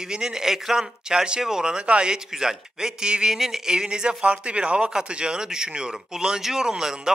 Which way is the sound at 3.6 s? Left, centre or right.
Centre.